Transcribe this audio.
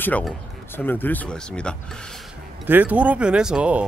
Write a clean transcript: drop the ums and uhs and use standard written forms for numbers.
이라고 설명드릴 수가 있습니다. 대도로변에서